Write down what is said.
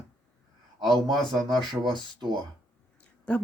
Алмаза нашего 100.